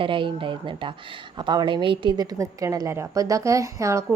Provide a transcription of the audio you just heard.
ഉണ്ടായിരുന്നു കേട്ടോ. അപ്പോൾ അവളെയും വെയിറ്റ് ചെയ്തിട്ട് നിൽക്കണം എല്ലാവരും. അപ്പോൾ ഇതൊക്കെ ഞങ്ങളെ.